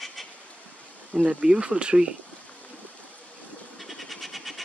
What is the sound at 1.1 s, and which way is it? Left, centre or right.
Speech, right.